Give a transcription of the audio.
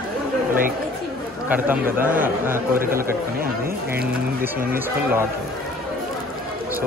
Like కడతాం కదా కోరికలు కట్టుకుని అది. And this one is for lottery. So.